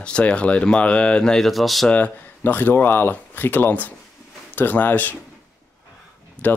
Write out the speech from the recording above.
Dat is 2 jaar geleden. Maar nee, dat was nachtje doorhalen. Griekenland. Terug naar huis.